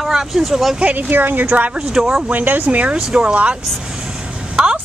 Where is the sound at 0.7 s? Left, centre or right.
Right.